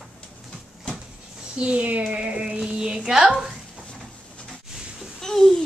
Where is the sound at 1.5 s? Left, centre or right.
Right.